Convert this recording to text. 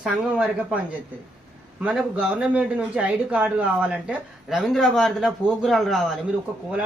సంఘం వరకే పనిచేస్తుంది. మనకు గవర్నమెంట్ నుంచి ఐడి కార్డు కావాలంటే రవీంద్ర భారతిలో ప్రోగ్రాలు రావాలి. మీరు ఒక కోలా.